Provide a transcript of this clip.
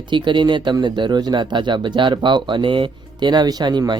જેથી કરીને તમને દરરોજના તાજા બજાર ભાવ અને તેના વિશેની માહિતી.